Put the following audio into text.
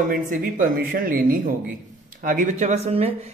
Government से भी permission लेनी होगी। आगे बच्चा बस उनमें।